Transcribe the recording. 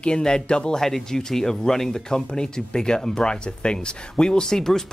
Begin their double-headed duty of running the company to bigger and brighter things. We will see Bruce